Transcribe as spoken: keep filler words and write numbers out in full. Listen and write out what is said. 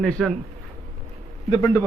இந்த பிரிண்ட்.